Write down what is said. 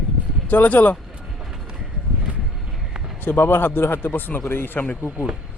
চলো চলো। সে বাবার হাত ধরে হাঁটতে পছন্দ করে। এই সামনে কুকুর।